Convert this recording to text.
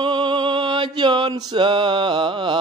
Tetujon